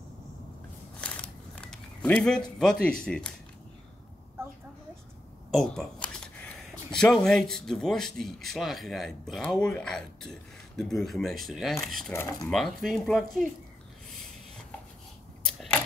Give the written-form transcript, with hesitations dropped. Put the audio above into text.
Lieverd, wat is dit? Opa worst. Opa worst. Zo heet de worst die slagerij Brouwer uit de Burgemeester Reigerstraat maakt. Weer een plakje.